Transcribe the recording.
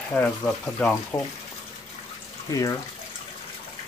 Have a peduncle here.